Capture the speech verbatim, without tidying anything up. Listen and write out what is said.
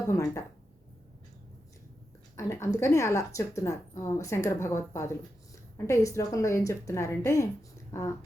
అంట అని, అందుకని అలా చెప్తున్నారు శంకర భగవత్పాదులు. అంటే ఈ శ్లోకంలో ఏం చెప్తున్నారంటే,